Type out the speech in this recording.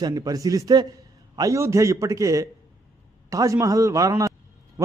పరిశీలిస్తే అయోధ్య ఇప్పటికే తాజ్మహల్, వారణాసి.